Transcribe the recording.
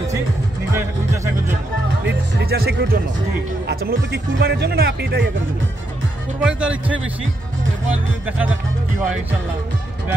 নির্যাসের জন্য। নির্যাসের জন্য। আচ্ছা, মূলত কি কুরবানির জন্য না আপনি এটা ইয়ে করার জন্য? কুরবানি তো আর ইচ্ছাই বেশি, এরপর দেখা যাক কি হয় ইনশাল্লাহ।